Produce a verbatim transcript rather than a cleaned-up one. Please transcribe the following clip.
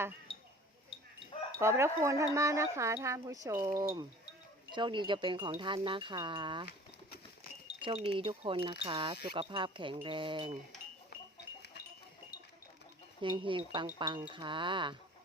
ขอบพระคุณท่านมากนะคะ ท่านผู้ชม โชคดีจะเป็นของท่านนะคะ โชคดีทุกคนนะคะ สุขภาพแข็งแรง เฮงเฮงปังปังๆ ค่ะ